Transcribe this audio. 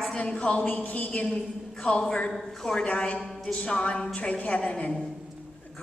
Braxton, Colby, Keegan, Culvert, Cordite, Deshaun, Trey Kevin, and